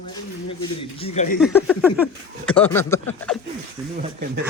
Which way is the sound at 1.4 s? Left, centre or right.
Centre.